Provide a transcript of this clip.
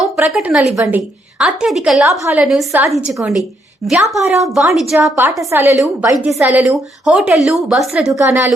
ప్రకటనలివ్వండి. అత్యధిక లాభాలను సాధించుకోండి. వ్యాపార, వాణిజ్య, పాఠశాలలు, వైద్యశాలలు, హోటళ్లు, వస్త్ర దుకాణాలు.